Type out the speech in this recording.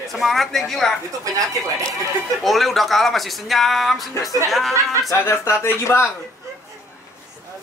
Semangatnya gila. Itu penyakit lah. Ole udah kalah masih senyum, senyum, senyum. Gak ada strategi, Bang.